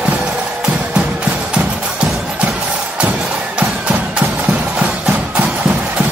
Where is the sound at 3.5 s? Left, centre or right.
Right.